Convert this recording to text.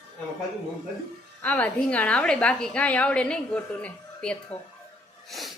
આમાં ખાધું, મમ ખાધું. આવા ધીંગાણ આવડે, બાકી કાંઈ આવડે નહીં ગોટુને પેથો.